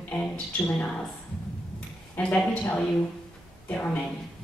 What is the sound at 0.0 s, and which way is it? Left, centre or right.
Speech, centre.